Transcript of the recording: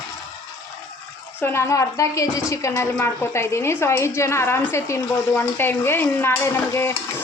So ನಾನು ಅರ್ಧ KG ಚಿಕನಲ್ಲಿ ಮಾಡ್ಕೋತಾ ಇದ್ದೀನಿ. ಸೊ 5 ಜನ ಆರಾಮ್ಸೆ ತಿನ್ಬೋದು ಒನ್ ಟೈಮ್ಗೆ. ಇನ್ನು ನಾಳೆ ನಮಗೆ.